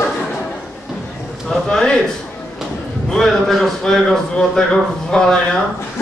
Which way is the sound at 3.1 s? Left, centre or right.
Centre.